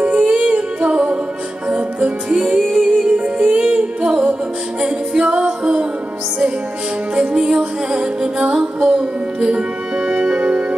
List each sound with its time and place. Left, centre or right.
0.0 s music: right
7.2 s music: centre